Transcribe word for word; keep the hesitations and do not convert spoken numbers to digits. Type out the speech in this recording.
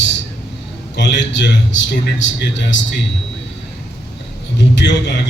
College ಸ್ಟೂಡೆಂಟ್ಸ್ಗೆ ಜಾಸ್ತಿ ಉಪಯೋಗ.